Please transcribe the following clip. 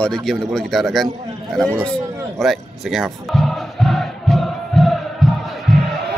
Ada game, ada bola, kita harapkan tak nak bolos. Alright, second half.